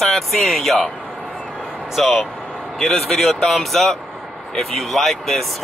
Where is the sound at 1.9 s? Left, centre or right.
Centre.